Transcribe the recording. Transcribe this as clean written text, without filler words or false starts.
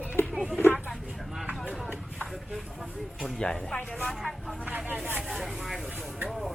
โคตรใหญ่เลย ไปเดี๋ยวรอช่างของได้ได้ได้